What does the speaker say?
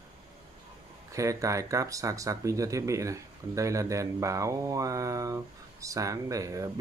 Khe cài cáp sạc, sạc pin cho thiết bị này. Còn đây là đèn báo sáng để.